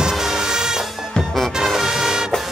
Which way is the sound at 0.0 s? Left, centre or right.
Centre.